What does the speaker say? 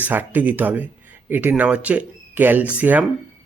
সারটি দিতে হবে। এটির নাম হচ্ছে ক্যালসিয়াম।